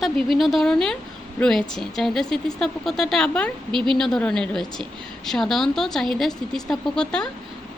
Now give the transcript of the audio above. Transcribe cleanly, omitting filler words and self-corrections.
বিভিন্ন ধরনের রয়েছে। চাহিদা স্থিতিস্থাপকতাটা আবার বিভিন্ন ধরনের রয়েছে। সাধারণত চাহিদা স্থিতিস্থাপকতা